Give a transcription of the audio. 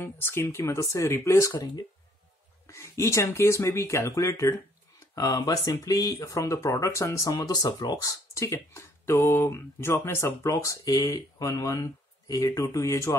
Scheme की मदद से रिप्लेस करेंगे। Each MKS may be calculated by simply from the products and sum of the sub blocks. ठीक है, तो जो आपने सब blocks A11 A22 ये जो